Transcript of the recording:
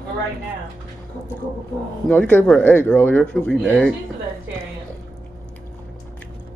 Right now. No, you gave her an egg earlier. She was eating egg. Yeah, she's a vegetarian.